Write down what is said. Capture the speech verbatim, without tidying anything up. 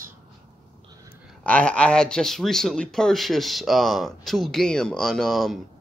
I, I had just recently purchased uh, two game on um.